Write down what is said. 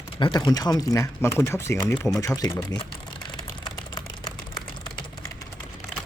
แล้วแต่คนชอบจริงนะ บางคนชอบเสียงแบบนี้ ผมมาชอบเสียงแบบนี้